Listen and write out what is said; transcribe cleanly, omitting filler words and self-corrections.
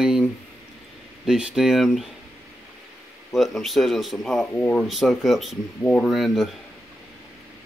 Clean, destemmed, letting them sit in some hot water and soak up some water in the